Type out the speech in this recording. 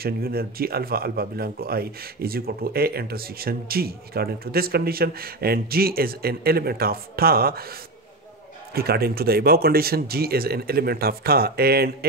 Union G alpha alpha belong to I is equal to A intersection G according to this condition, and G is an element of tau. According to the above condition, G is an element of tau and